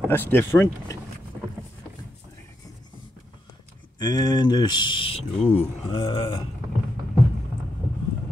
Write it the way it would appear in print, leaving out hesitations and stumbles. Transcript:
That's different. And there's, ooh,